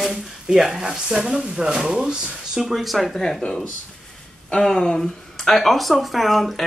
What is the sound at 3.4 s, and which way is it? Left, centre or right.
Speech, left.